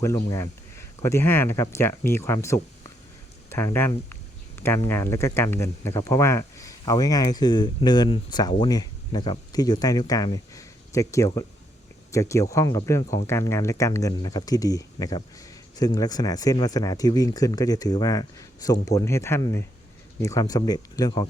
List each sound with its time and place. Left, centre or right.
0.0 s speech: centre